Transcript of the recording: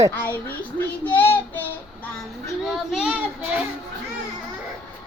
I বৃষ্টি দেবে, ধান দিব মেপে।